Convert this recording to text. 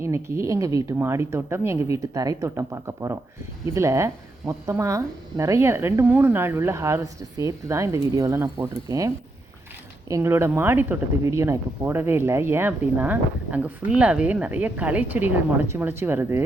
இன்றைக்கி எங்கள் வீட்டு மாடி தோட்டம், எங்கள் வீட்டு தரை தோட்டம் பார்க்க போகிறோம். இதில் மொத்தமாக நிறைய 2-3 நாள் உள்ள ஹார்வெஸ்ட் சேர்த்து தான் இந்த வீடியோவில் நான் போட்டிருக்கேன். எங்களோட மாடி தோட்டத்து வீடியோ நான் இப்போ போடவே இல்லை. ஏன் அப்படின்னா அங்கே ஃபுல்லாகவே நிறைய களை செடிகள் முளைச்சி முளைச்சி வருது.